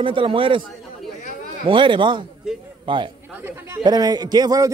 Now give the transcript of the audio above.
Las mujeres. Mujeres, va. Vaya. Espérame, ¿quién fue la última?